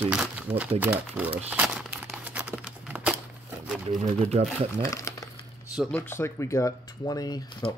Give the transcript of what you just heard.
See what they got for us. I didn't do a very good job cutting that. So it looks like we got 20, about